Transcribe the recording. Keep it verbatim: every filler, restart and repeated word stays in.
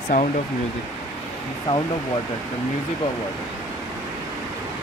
Sound of music, sound of water, the music of water.